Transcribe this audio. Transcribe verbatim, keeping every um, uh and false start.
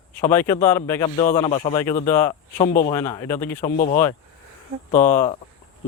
সবাইকে তো আর ব্যাকআপ দেওয়া যায় না বা সবাইকে তো দেওয়া সম্ভব হয় না, এটাতে কি সম্ভব হয়? তো।